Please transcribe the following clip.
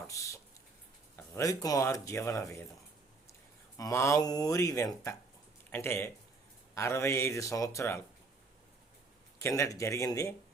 రవికుమార్ జీవన వేదం. మా ఊరి వింత అంటే 65 సంవత్సరాలు కిందట జరిగింది.